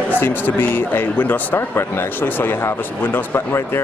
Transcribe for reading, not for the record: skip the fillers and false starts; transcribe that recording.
Seems to be a Windows Start button actually, so you have a Windows button right there.